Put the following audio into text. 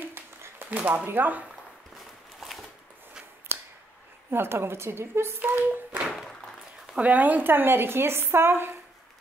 Di paprika, un'altra confezione di wurstel. Ovviamente a mia richiesta.